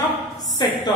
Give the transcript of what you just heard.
Sector.